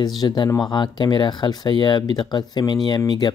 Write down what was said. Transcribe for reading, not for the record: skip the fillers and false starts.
جدا مع كاميرا خلفية بدقة 8 ميجا.